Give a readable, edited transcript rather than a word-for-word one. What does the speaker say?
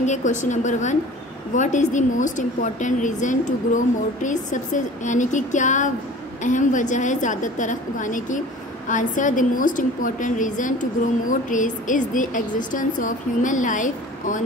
Question number 1, what is the most important reason to grow more trees? सबसे यानी कि क्या अहम वजह है ज़्यादा दरख्त उगाने की? Answer, the most important reason to grow more trees is the existence of human life on।